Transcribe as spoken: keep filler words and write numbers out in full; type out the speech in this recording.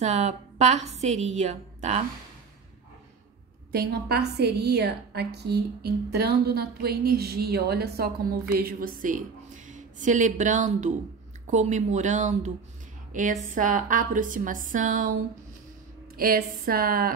Parceria, tá? Tem uma parceria aqui entrando na tua energia. Olha só como eu vejo você celebrando, comemorando essa aproximação, essa